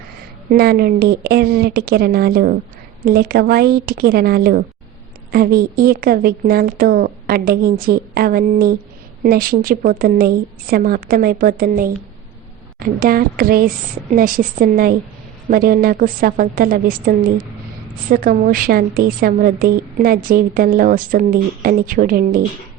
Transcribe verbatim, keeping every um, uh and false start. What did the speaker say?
నా నుండి ఎర్రటి కిరణాలు లేక వైట్ కిరణాలు అవి ఈ యొక్క విఘ్నాలతో అడ్డగించి అవన్నీ నశించిపోతున్నాయి, సమాప్తమైపోతున్నాయి. డార్క్ రేస్ నశిస్తున్నాయి మరియు నాకు సఫలత లభిస్తుంది. సుఖము, శాంతి, సమృద్ధి నా జీవితంలో వస్తుంది అని చూడండి.